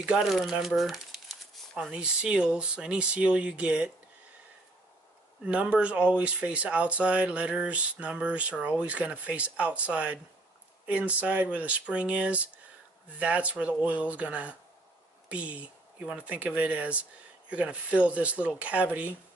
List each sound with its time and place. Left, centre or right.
0.0 s speech: centre
5.4 s speech: centre